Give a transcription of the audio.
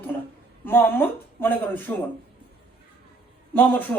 না। মোহাম্মদ মনে করেন সুমন, মোহাম্মদ সুমন।